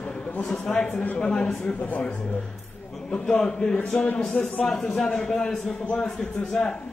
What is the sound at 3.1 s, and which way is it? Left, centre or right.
A man's voice, centre.